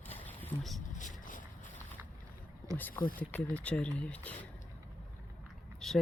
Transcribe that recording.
Ось. Ось котики вечеряють.